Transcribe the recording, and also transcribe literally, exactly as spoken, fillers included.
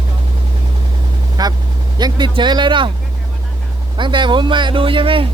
ครับ ยังติดเฉยเลยเนาะ ตั้งแต่ผมมาดูใช่ไหม